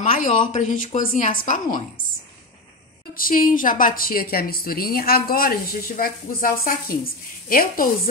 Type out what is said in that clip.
Maior pra gente cozinhar as pamonhas. Prontinho, já bati aqui a misturinha. Agora, gente, a gente vai usar os saquinhos. Eu tô usando